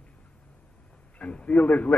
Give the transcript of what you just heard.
And sealed his lips.